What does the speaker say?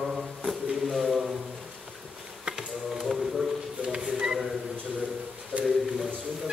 Prin vorbitori de la fiecare din cele trei dimensiuni.